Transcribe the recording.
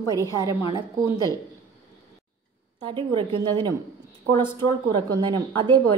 പരിഹാരമാണ് കൂന്തൽ. തടി കുറയ്ക്കുന്നതിനും കൊളസ്ട്രോൾ കുറയ്ക്കുന്നതിനും അതേപോലെ.